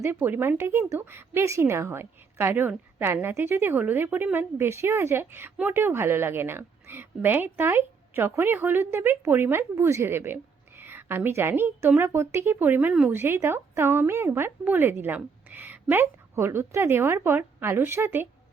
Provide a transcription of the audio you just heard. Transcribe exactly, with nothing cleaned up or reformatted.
পরিমাণটা কিন্তু বেশি না হয়, কারণ রান্নাতে যদি হলুদের পরিমাণ বেশি হয়ে যায় মোটেও ভালো লাগে না। ব্যয় তাই যখনই হলুদ দেবে পরিমাণ বুঝে দেবে। আমি জানি তোমরা প্রত্যেকেই পরিমাণ বুঝেই দাও, তাও আমি একবার বলে দিলাম। ব্যাস, হলুদটা দেওয়ার পর আলুর সাথে।